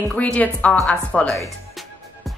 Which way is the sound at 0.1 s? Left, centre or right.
Centre.